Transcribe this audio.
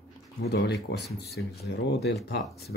نوضعو l'équation تساوي zéro، delta.